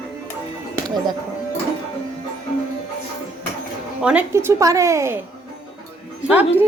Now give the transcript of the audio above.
এই দেখো, অনেক কিছু পারে, সব জিনিস।